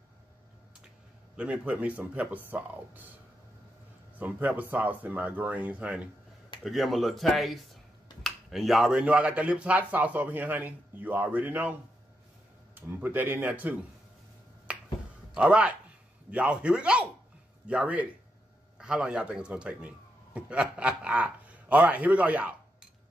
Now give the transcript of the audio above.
Let me put me some pepper salt. Some pepper sauce in my greens, honey. Give them a little taste. And y'all already know I got that Lips hot sauce over here, honey. You already know. I'm gonna put that in there too. All right. Y'all, here we go. Y'all ready? How long y'all think it's gonna take me? All right, here we go, y'all.